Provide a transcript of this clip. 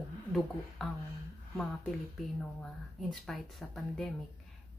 Dugo ang mga Pilipino nga in spite sa pandemic.